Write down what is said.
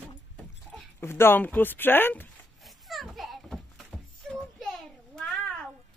W domku sprzęt? Super! Super! Wow!